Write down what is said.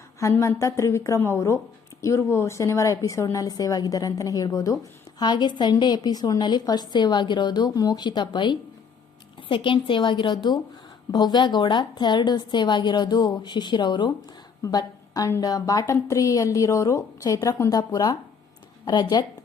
ಹನುಮಂತ, ತ್ರಿವಿಕ್ರಮ್ ಅವರು. ಇವರು ಶನಿವಾರ ಎಪಿಸೋಡ್ನಲ್ಲಿ ಸೇವ್ ಆಗಿದ್ದಾರೆ ಅಂತಲೇ ಹೇಳ್ಬೋದು. ಹಾಗೆ ಸಂಡೇ ಎಪಿಸೋಡ್ನಲ್ಲಿ ಫಸ್ಟ್ ಸೇವ್ ಆಗಿರೋದು ಮೋಕ್ಷಿತಾ pi, second save ಆಗಿರೋದು ಭವ್ಯ ಗೌಡ, ಥರ್ಡ್ ಸೇವ್ ಆಗಿರೋದು ಶಿಶಿರ್ ಅವರು. And bottom ತ್ರೀಯಲ್ಲಿರೋರು Chaitra Kundapura, Rajat.